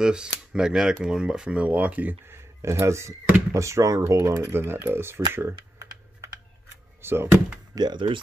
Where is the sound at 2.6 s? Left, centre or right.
Right.